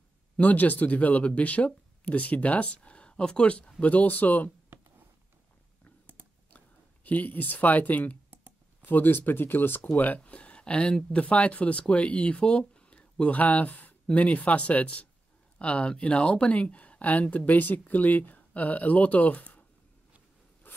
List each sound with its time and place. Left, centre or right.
0.4 s speech: left
7.1 s speech: left
20.6 s zipper: left